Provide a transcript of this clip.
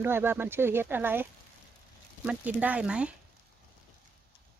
ด้วยว่ามันชื่อเห็ดอะไร มันกินได้ไหม